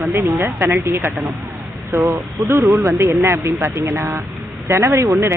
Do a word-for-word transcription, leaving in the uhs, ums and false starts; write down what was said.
வந்து நீங்கள் பெனல்ட்டியே கட்டணும். ஸோ புது ரூல் வந்து என்ன அப்படின்னு பார்த்தீங்கன்னா, ஜனவரி ஒன்று.